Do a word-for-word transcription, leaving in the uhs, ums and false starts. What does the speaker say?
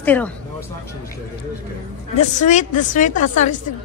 Tiro. No, it's not cheesecake. It is cake. The sweet, the sweet asar is.